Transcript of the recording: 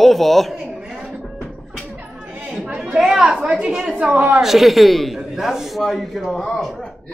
Over. Chaos, why'd you hit it so hard? Jeez. And that's why you get off the track.